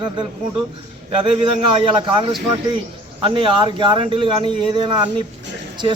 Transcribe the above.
తెలుపుకుంటూ, అదేవిధంగా ఇలా కాంగ్రెస్ పార్టీ అన్ని 6 గ్యారంటీలు కానీ ఏదైనా అన్ని.